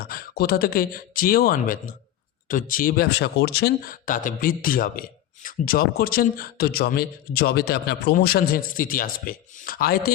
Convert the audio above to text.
কোথা থেকে চেয়েও আনবেন না। তো যে ব্যবসা করছেন তাতে বৃদ্ধি হবে। জব করছেন তো জবেতে আপনার প্রমোশন স্থিতি আসবে। আয়তে।